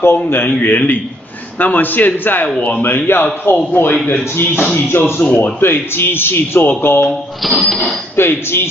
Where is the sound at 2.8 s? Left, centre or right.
Left.